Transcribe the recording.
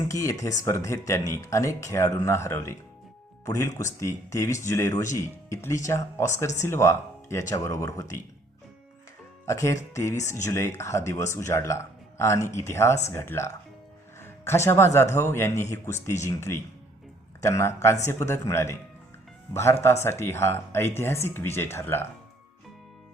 Helsinki येथे स्पर्धेत त्यांनी अनेक खेळाडूंना हरवले. पुढील कुस्ती 23 जुलै रोजी इटलीच्या ऑस्कर सिल्वा याच्याबरोबर होती. अखेर 23 जुलै हा दिवस उजाडला आणि इतिहास घडला. खाशाबा जाधव यांनी ही कुस्ती जिंकली. त्यांना कांस्यपदक मिळाले. भारतासाठी हा ऐतिहासिक विजय ठरला.